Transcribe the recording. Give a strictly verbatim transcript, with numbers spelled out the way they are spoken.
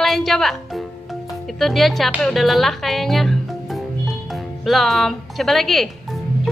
Lain coba. Itu dia capek, udah lelah kayaknya. Belum. Coba lagi.